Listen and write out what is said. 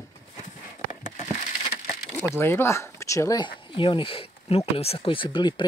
Od legla pčele i onih nukleusa koji su bili pre.